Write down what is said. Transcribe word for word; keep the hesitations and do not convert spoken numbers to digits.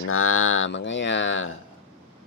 Nah, makanya.